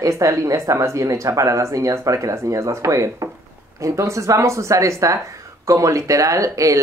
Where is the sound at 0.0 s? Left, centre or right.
Right.